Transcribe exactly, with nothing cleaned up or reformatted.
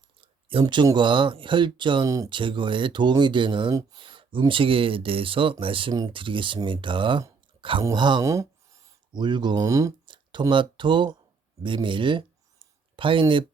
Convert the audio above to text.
염증과 혈전 제거에 도움이 되는 음식에 대해서 말씀드리겠습니다. 강황, 울금, 토마토, 메밀, 파인애플.